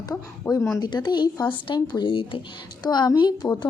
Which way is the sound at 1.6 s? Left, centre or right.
Left.